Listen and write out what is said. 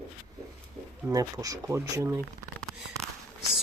Не пошкоджений.